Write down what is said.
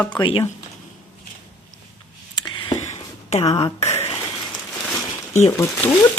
Дякую. Так. І отут.